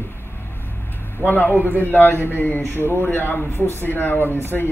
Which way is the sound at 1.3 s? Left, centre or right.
Left.